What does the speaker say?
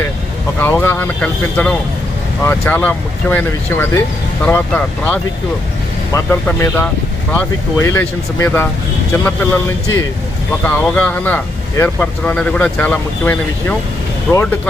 ఒక అవగాహన కల్పించడం చాలా ముఖ్యమైన విషయం అది. తర్వాత ట్రాఫిక్ భద్రత మీద, ట్రాఫిక్ వైలేషన్స్ మీద చిన్నపిల్లల నుంచి ఒక అవగాహన ఏర్పరచడం అనేది కూడా చాలా ముఖ్యమైన విషయం. రోడ్డు.